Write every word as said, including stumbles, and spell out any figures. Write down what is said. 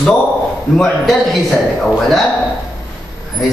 المعدل الحسابي. أولا.